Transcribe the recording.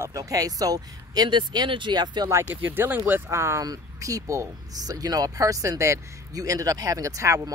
Okay, so in this energy, I feel like if you're dealing with people, so, you know, a person that you ended up having a tower